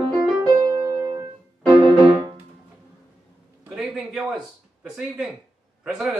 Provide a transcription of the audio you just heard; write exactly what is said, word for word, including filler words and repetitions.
Good evening, viewers. This evening, President.